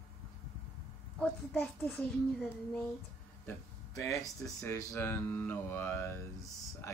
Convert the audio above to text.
What's the best decision you've ever made? The best decision was, I